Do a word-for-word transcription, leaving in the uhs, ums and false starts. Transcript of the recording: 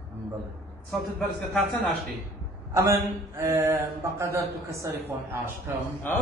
بەڵێ. سەوتت بەرز کە، تا چەند عاشقی؟ ئەمن بەقەدەر تو کە سەری خۆم عاشقم.